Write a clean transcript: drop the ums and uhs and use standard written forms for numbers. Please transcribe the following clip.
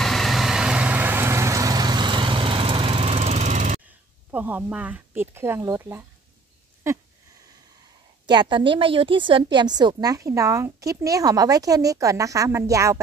พอหอมมาปิดเครื่องรถแล้ว จ้ะตอนนี้มาอยู่ที่สวนเปี่ยมสุขนะพี่น้อง คลิปนี้หอมเอาไว้แค่นี้ก่อนนะคะ มันยาวไป